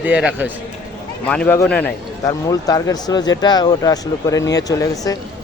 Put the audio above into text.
দিয়ে রাখা হয়েছে, মানিব্যাগও নেয় নাই। তার মূল টার্গেট ছিল যেটা, ওটা আসলে করে নিয়ে চলে গেছে।